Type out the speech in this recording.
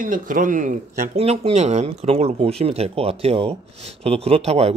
있는 그런 그냥 꽁냥꽁냥한 그런 걸로 보시면 될 것 같아요. 저도 그렇다고 알고.